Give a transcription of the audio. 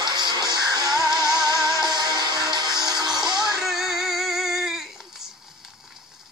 Нехай горить.